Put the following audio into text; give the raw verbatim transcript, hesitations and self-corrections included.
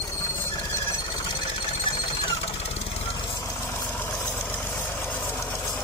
(no speech)